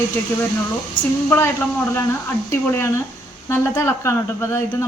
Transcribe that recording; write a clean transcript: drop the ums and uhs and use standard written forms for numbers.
റേറ്റൊക്കെ വരുന്നുള്ളൂ. സിമ്പിളായിട്ടുള്ള മോഡലാണ്, അടിപൊളിയാണ്, നല്ല തിളക്കാണ് കേട്ടോ. അപ്പോൾ അതായത്.